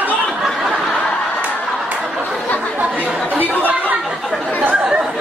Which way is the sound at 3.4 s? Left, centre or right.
Left.